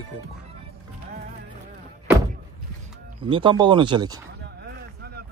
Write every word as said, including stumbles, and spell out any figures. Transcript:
Yo'q. Metan balon nechalik?